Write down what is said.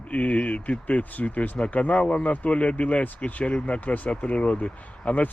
І підписуйтесь на канал Анатолія Білецького "Чарівна краса природи". А на